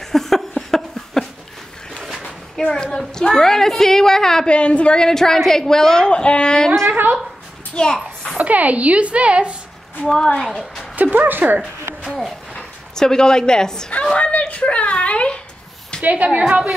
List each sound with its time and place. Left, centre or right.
0.0 s a sound: centre
2.7 s a woman's voice: centre
4.5 s a woman's voice: left
6.9 s a woman's voice: right
7.7 s children playing: centre
8.4 s speech: right
10.0 s a woman's voice: centre
11.0 s speech: right
12.9 s a woman's voice: centre
14.1 s speech: left
16.0 s a woman's voice: right